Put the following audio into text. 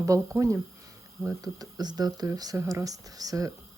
Балконі, але тут з датою все гаразд, все.